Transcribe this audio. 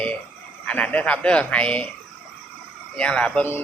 อันนั้นเด้อครับเด้อ ให้หยังล่ะ เบิ่ง